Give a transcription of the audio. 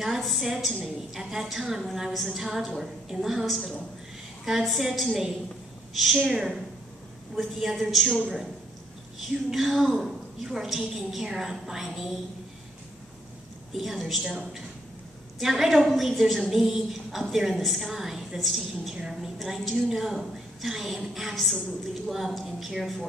God said to me at that time when I was a toddler in the hospital, God said to me, share with the other children. You know you are taken care of by me. The others don't. Now, I don't believe there's a me up there in the sky that's taking care of me, but I do know that I am absolutely loved and cared for.